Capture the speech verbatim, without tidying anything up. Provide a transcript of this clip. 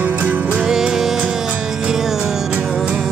Will you do?